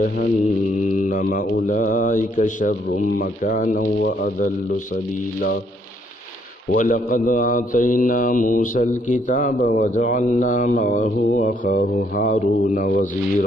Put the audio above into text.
جهنم أولئك شر مكانا وأضل سبيلا. ولقد آتينا موسى الكتاب وجعلنا معه أخاه هارون وزيرا.